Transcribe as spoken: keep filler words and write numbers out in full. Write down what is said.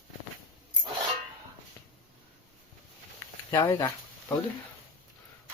हे आहे का? पाहू दे.